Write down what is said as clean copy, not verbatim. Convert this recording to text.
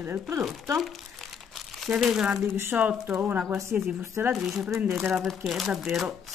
Del prodotto. Se avete una Big Shot o una qualsiasi fustellatrice, prendetela perché è davvero